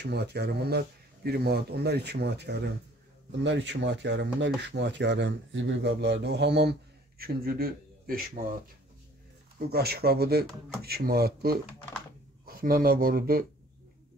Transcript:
2 manat yarım, bunlar 1 manat, onlar 2 manat yarım, bunlar 2 manat yarım, bunlar 3 manat yarım, zibil qablardır. O hamam küncüdür 5 manat. Bu qaşıq qabıdır 2 manat, bu kuxna naborudur.